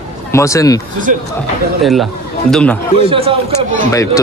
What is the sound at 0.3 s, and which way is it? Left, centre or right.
Speech, centre.